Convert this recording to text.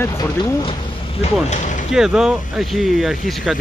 Του φορτηγού. Λοιπόν, και εδώ έχει αρχίσει κάτι.